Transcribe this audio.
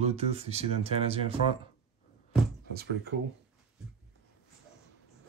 Bluetooth. You see the antennas here in front? That's pretty cool.